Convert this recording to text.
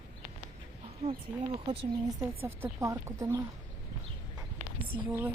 Ага, це я виходжу, мені здається, в той парку, де ми з Юлею.